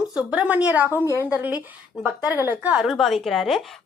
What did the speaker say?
சுப்பிரமணியராகவும் எழுந்தருளி பக்தர்களுக்கு அருள் பாவிக்கிறாரு.